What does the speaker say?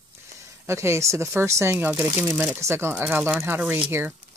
Okay, so the first thing, y'all gotta give me a minute because I gotta learn how to read here.